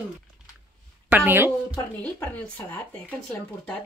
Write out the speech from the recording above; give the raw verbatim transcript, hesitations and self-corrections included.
Pernil. El pernil, pernil salat, eh, que ens l'hem portat.